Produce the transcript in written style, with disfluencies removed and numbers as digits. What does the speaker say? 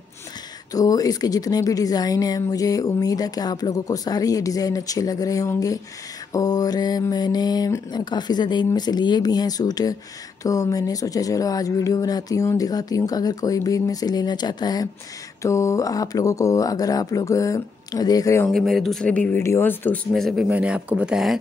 तो इसके जितने भी डिज़ाइन हैं, मुझे उम्मीद है कि आप लोगों को सारे ये डिज़ाइन अच्छे लग रहे होंगे। और मैंने काफ़ी ज़्यादा इनमें से लिए भी हैं सूट, तो मैंने सोचा चलो आज वीडियो बनाती हूँ, दिखाती हूँ कि अगर कोई भी इनमें से लेना चाहता है तो आप लोगों को, अगर आप लोग देख रहे होंगे मेरे दूसरे भी वीडियोस तो उसमें से भी मैंने आपको बताया।